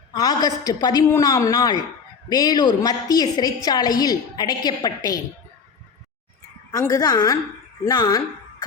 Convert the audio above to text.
August 13ஆம் நாள் வேலூர் மத்திய சிறைச்சாலையில் அடைக்கப்பட்டேன். அங்குதான் நான்.